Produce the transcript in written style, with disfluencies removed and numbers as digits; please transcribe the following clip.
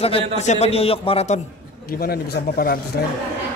Persiapan New York Marathon gimana nih bersama para artis lain?